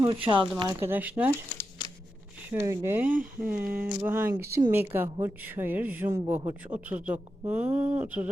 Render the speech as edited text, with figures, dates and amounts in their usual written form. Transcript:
Hurç aldım arkadaşlar. Şöyle bu hangisi? Mega hurç, hayır, Jumbo hurç 39.